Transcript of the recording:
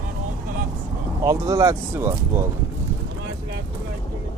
Oldida latisi bor, bo'ldi.